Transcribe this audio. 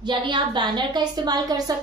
यानी आप बैनर का इस्तेमाल कर सकते।